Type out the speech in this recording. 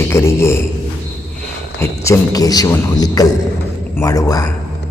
ವೀಕ್ಷಕರಿಗೆ HM Keshavan Hulikal ಮಾಡುವ.